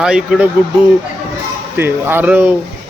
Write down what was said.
हा इकडं गुड्डू, ते आरव.